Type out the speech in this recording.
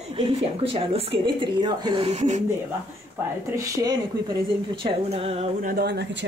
E di fianco c'era lo scheletrino che lo riprendeva. Poi altre scene, qui per esempio c'è una donna che